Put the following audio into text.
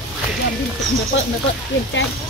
Yom din mê pơ̆, mê pơ̆, yên chai.